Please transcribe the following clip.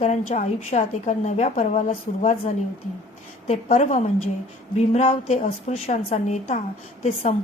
आयुष्यात एका नव्या पर्वाला सुरुवात झाली होती. ते पर्व म्हणजे भीमराव ते अस्पृश्यांचा नेता ते.